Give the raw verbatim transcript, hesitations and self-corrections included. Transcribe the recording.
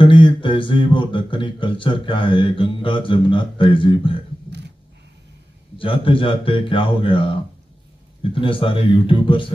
दक्कनी तहजीब और दक्कनी कल्चर क्या है? गंगा जमुना तहजीब है। जाते जाते क्या हो गया, इतने सारे यूट्यूबर्स।